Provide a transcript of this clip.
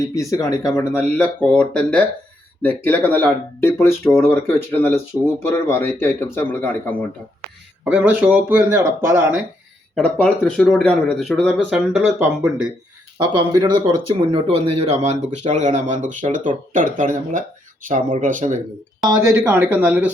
Piece കാണിക്കാൻ വേണ്ടി നല്ല കോട്ടന്റെ നെക്കിലൊക്കെ നല്ല അടിപൊളി സ്റ്റോൺ വർക്ക് വെച്ചിട്ട് നല്ല സൂപ്പർ ഒരു വെറൈറ്റി ഐറ്റംസ് നമ്മൾ കാണിക്കാൻ പോകട്ടോ. അപ്പോൾ നമ്മളെ ഷോപ്പ് വരുന്നത് എടപ്പാളാണ്. എടപ്പാൾ തൃശ്ശൂർ റോഡിലാണ് വരുന്നത്. തൃശ്ശൂർ പറയുമ്പോൾ സെൻട്രൽ ഒരു പമ്പുണ്ട്. ആ പമ്പിന്റെ അടുത്ത് കുറച്ച് മുന്നോട്ട് വന്നു കഴിഞ്ഞാൽ ഒരു അമാൻ ബുക്ക് സ്റ്റാൾ കാണാം. അമാൻ ബുക്ക് സ്റ്റാളിന്റെ തൊട്ടടുത്താണ് നമ്മളെ ഷാമോൾ കളക്ഷൻ വരുന്നത്. ആദ്യമായിട്ട് കാണിക്കാൻ നല്ലൊരു